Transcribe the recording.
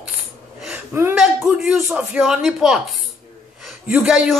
Make good use of your honey pot. Yu gɛt yu